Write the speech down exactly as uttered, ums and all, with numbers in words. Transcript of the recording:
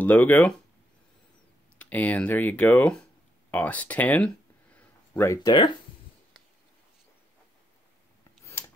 Logo. And there you go, O S ten right there.